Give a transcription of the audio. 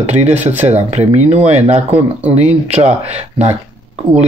37, preminuo je nakon linča na ulici.